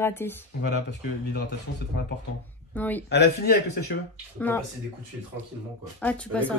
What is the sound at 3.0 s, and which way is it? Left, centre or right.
Speech, left.